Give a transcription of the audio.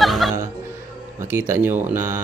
Para makita nyo na.